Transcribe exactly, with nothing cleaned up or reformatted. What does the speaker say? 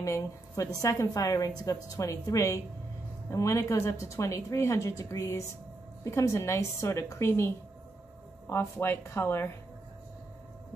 For the second fire ring to go up to twenty-three, and when it goes up to twenty-three hundred degrees, it becomes a nice sort of creamy off-white color.